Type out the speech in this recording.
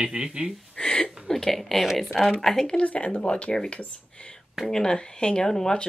Okay, anyways, I think I'm just going to end the vlog here because we're going to hang out and watch a